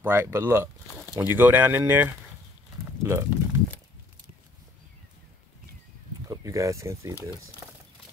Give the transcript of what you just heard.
Right? But look, when you go down in there, look. Hope you guys can see this.